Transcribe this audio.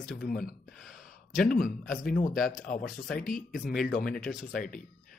Women. Gentlemen, as we know that our society is male-dominated society.